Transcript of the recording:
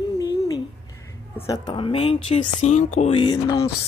Exatamente 5 e não.